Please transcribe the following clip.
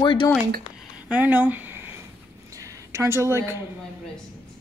We're doing, I don't know, trying to like Playing with my bracelets.